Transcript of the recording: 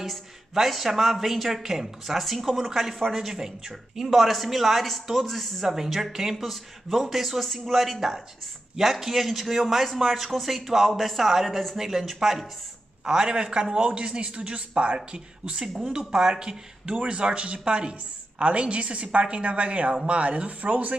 Vai se chamar Avenger Campus, assim como no California Adventure. Embora similares, todos esses Avenger Campus vão ter suas singularidades. E aqui a gente ganhou mais uma arte conceitual dessa área da Disneyland Paris. A área vai ficar no Walt Disney Studios Park, o segundo parque do Resort de Paris. Além disso, esse parque ainda vai ganhar uma área do Frozen.